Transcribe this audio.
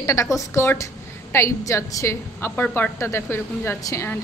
এটা দেখো skirt type যাচ্ছে, আপার পার্টটা দেখো এরকম যাচ্ছে। অ্যান্ড